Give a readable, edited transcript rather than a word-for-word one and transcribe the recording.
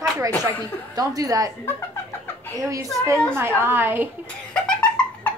Copyright strike me. Don't do that. Ew, you spit in my eye.